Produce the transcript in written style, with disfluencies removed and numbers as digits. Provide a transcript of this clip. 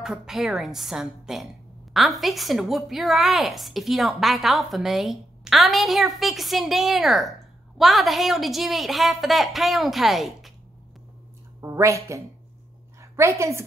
Preparing something. I'm fixing to whoop your ass if you don't back off of me. I'm in here fixing dinner. Why the hell did you eat half of that pound cake? Reckon. Reckon's.